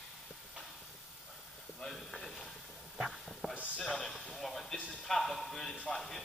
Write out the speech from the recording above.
And over here, I sit on it with all my weight. This is padlocked really tight here.